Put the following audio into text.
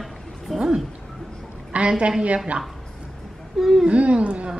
À l'intérieur là.